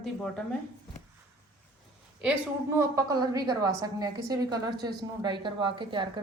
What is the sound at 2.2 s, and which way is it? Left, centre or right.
A woman's voice, centre.